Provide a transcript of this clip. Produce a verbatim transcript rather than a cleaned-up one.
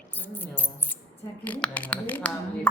കുഞ്ഞു ഞങ്ങളുടെ ഫാമിലി.